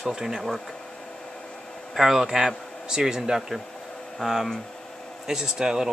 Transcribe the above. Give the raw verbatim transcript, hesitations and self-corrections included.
Filter network, parallel cap, series inductor. Um, it's just a little.